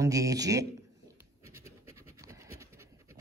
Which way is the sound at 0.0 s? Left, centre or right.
Centre.